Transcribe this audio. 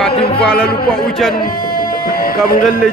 Fatim Fall a lupa ujan kam ngel ne.